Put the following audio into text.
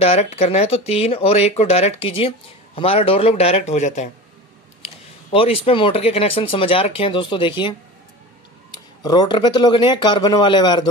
Direct करना है तो 3 और 1 को डायरेक्ट कीजिए, हमारा door lock direct हो जाता है। और इस पे मोटर के कनेक्शन समझा रखे हैं दोस्तों, देखिए रोटर पे तो लगने हैं कार्बन वाले वायर।